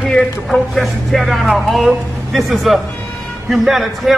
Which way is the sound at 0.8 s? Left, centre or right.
Centre.